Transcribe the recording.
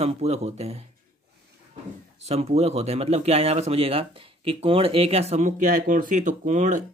संपूरक होते हैं, संपूरक होते हैं। मतलब क्या है यहाँ पर समझिएगा कि कोण ए का सम्मुख क्या है, कोण सी, तो कोण।